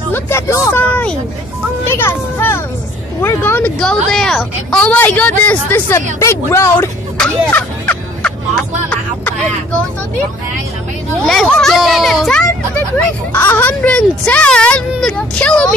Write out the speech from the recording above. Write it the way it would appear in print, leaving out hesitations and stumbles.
Look at the sign. We're going to go there. Oh my goodness, this is a big road. Yeah. Let's go. 110 degrees. 110 kilometers.